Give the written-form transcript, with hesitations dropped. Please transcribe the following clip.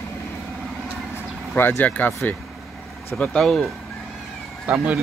Praja Cafe. Siapa tahu tamu.